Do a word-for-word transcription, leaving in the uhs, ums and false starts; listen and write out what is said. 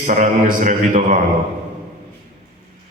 Starannie zrewidowano.